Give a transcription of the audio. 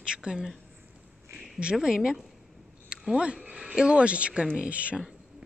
Живыми. Ой, и ложечками еще.